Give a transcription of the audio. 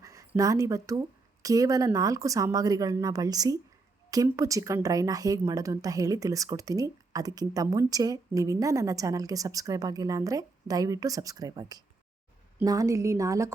ನಾನಿವತ್ತು ಕೇವಲ 4 ಸಾಮಗ್ರಿಗಳನ್ನ ಬಳಸಿ ಕೆಂಪು ಚಿಕನ್ ಡ್ರೈನ ಹೇಗೆ ಮಾಡೋದು ಅಂತ ಹೇಳಿ ತಿಳಿಸ್ಕೊಡ್ತೀನಿ. ಅದಕ್ಕಿಂತ ಮುಂಚೆ ನೀವಿನ್ನೂ ನನ್ನ ಚಾನಲ್ಗೆ ಸಬ್ಸ್ಕ್ರೈಬ್ ಆಗಿಲ್ಲ ಅಂದರೆ ದಯವಿಟ್ಟು ಸಬ್ಸ್ಕ್ರೈಬ್ ಆಗಿ. ನಾನಿಲ್ಲಿ 4